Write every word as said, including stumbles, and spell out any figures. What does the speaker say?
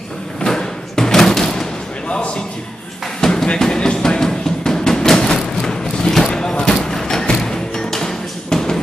Foi lá ao sítio. Como é que fez este bem?